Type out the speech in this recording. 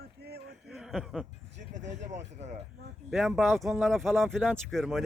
Çekme teyze bana sigara. Ben balkonlara falan filan çıkıyorum öyle.